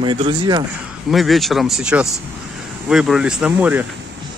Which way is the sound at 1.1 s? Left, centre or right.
Centre.